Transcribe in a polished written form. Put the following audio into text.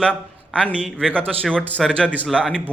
आणि वेगाचा शेवट सर्जा दिसला आणि.